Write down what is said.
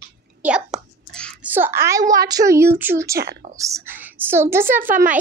Yep. So I watch her YouTube channels. So this is from my